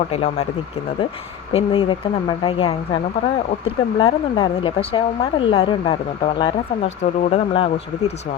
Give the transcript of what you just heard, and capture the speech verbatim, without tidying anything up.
ഫോട്ടോയിൽ അവന്മാർ നിൽക്കുന്നത്. പിന്നെ ഇതൊക്കെ നമ്മുടെ ഗ്യാങ്സാണ്. കുറേ ഒത്തിരി പെമ്പിള്ളേരൊന്നും ഉണ്ടായിരുന്നില്ല, പക്ഷേ അവന്മാരെല്ലാവരും ഉണ്ടായിരുന്നു കേട്ടോ. വളരെ സന്തോഷത്തോടു കൂടെ നമ്മൾ ആഘോഷിച്ചിട്ട് തിരിച്ചു വന്നു.